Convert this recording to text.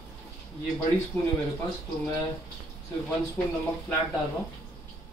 ये बड़ी स्पून है मेरे पास, तो मैं सिर्फ 1 स्पून नमक फ्लैट डाल रहा हूँ।